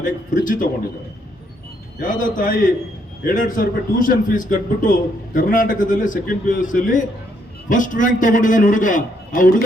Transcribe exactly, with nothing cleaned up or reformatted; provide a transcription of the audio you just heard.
ಮನೆಗೆ ಫ್ರಿಡ್ಜ್ ತಗೊಂಡಿದ್ದಾರೆ. ಯಾವ್ದೋ ತಾಯಿ ಎರಡೆರಡು ಸಾವಿರ ರೂಪಾಯಿ ಟ್ಯೂಷನ್ ಫೀಸ್ ಕಟ್ಬಿಟ್ಟು ಕರ್ನಾಟಕದಲ್ಲಿ second P U ಅಲ್ಲಿ ಫಸ್ಟ್ ರ್ಯಾಂಕ್ ತಗೊಂಡಿದ್ದಾನೆ ಹುಡುಗ. ಆ ಹುಡುಗ.